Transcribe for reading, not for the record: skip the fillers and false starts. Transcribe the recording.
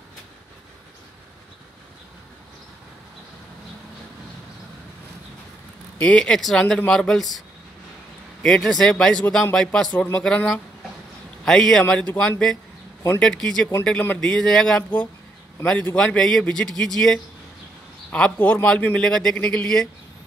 AH Randhad marbles, address है 22 गोदाम bypass road Makrana. आइए हमारी दुकान पे, कांटेक्ट कीजिए, कांटेक्ट नंबर दिया जाएगा आपको। हमारी दुकान पे आइए, विजिट कीजिए, आपको और माल भी मिलेगा देखने के लिए।